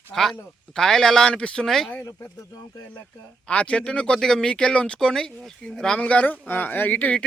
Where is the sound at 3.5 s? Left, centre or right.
Centre.